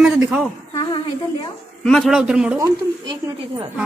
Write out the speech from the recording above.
मैं तो दिखाओ। हाँ हाँ, इधर ले आओ। मैं थोड़ा उधर मोड़ो। तुम एक मिनट इधर आओ।